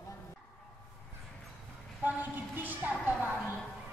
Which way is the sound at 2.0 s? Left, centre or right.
Right.